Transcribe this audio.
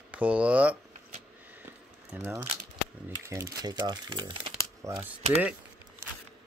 Pull up, you know, and you can take off your plastic.